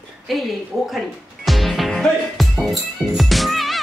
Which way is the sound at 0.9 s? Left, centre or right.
Centre.